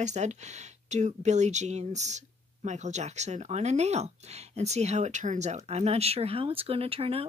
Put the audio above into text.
I said, do Billie Jean's Michael Jackson on a nail and see how it turns out. I'm not sure how it's going to turn out.